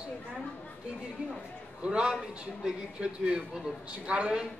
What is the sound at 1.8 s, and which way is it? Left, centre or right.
A man's voice, right.